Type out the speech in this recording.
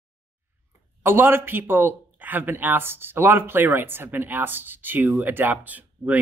A lot of people have been asked, a lot of playwrights have been asked to adapt